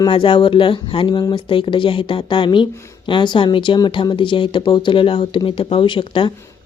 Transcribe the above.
माझं आवरलं आणि मग मस्त इकडे जे आहे तर आता आम्ही स्वामीच्या मठामध्ये जे आहे तर पोहोचलेलो आहोत. तुम्ही इथं पाहू शकता.